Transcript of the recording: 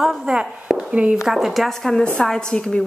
Love that, you know, you've got the desk on this side so you can be